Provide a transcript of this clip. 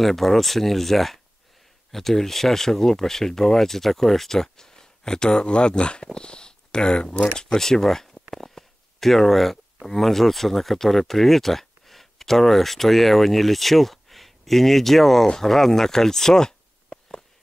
Бороться нельзя. Это величайшая глупость. Ведь бывает и такое, что это ладно. Спасибо. Первое, маньчжурца, на которой привито. Второе, что я его не лечил и не делал ран на кольцо.